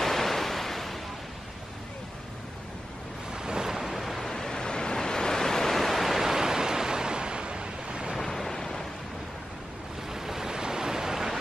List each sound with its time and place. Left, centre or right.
0.0 s waves: centre
3.3 s waves: right
3.7 s waves: centre
4.0 s vehicle: centre
4.3 s waves: left
5.8 s waves: centre; by 8.2 s right
8.2 s waves: centre
10.0 s waves: centre